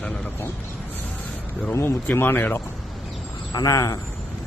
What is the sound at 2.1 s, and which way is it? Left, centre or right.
Speech, left.